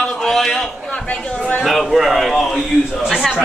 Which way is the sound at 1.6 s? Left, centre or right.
Centre.